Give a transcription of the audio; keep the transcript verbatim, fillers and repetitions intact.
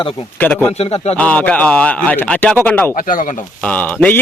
കിതക്കും. കിതക്കും. മനുഷ്യന് ആ, ക- ആ, അറ്റാക്കൊക്കെ ഉണ്ടാവും. അറ്റാക്കൊക്കെ ഉണ്ടാവും. ആ, നെയ്യ്.